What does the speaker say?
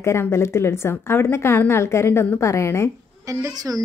അമ്പലത്തിലുത്സവം. അവിടുന്ന് കാണുന്ന ആൾക്കാരുണ്ടൊന്ന് പറയണേ. എന്റെ ചുണ്ട്.